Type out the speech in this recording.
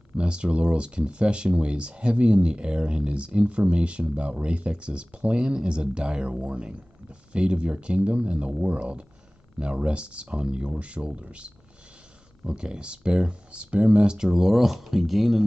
Master Laurel's confession weighs heavy in the air, and his information about Wraithex's plan is a dire warning. The fate of your kingdom and the world now rests on your shoulders. Okay, spare Master Laurel. We gain a